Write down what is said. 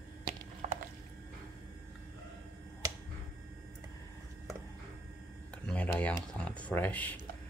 Ikan merah yang sangat fresh.